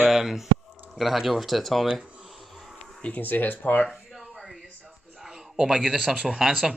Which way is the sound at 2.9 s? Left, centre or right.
Left.